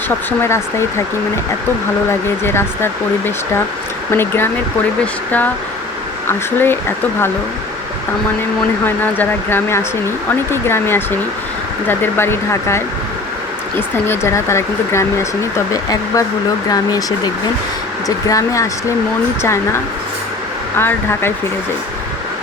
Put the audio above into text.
সবসময় রাস্তায় থাকি, মানে এত ভালো লাগে যে রাস্তার পরিবেশটা, মানে গ্রামের পরিবেশটা আসলে এত ভালো, তা মানে মনে হয় না যারা গ্রামে আসেনি, অনেকেই গ্রামে আসেনি, যাদের বাড়ি ঢাকায়, স্থানীয় যারা, তারা কিন্তু গ্রামে আসেনি। তবে একবার হলেও গ্রামে এসে দেখবেন যে গ্রামে আসলে মনই চায় না আর ঢাকায় ফিরে যাই।